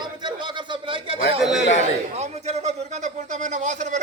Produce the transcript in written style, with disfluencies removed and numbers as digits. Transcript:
రామచెరువు walker సభ్యుల ఐక్యత. రామచెరువులో దుర్గంధ పూరితమైన వాసన.